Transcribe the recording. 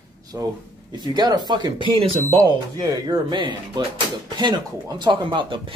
So if you got a fucking penis and balls, yeah, you're a man. But the pinnacle, I'm talking about the